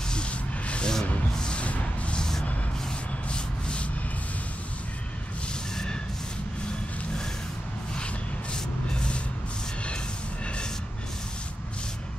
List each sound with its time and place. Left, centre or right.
0.1 s rub: left
1.3 s music: centre
3.3 s a sound: left